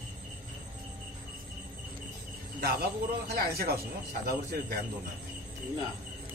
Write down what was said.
ଢାବା କୁକୁର ଖାଲି ଆଇଁଷ ଖାଉଛୁ, ସାଧା ଉପରେ ସେ ଧ୍ୟାନ ଦଉନାହାନ୍ତି। ନା।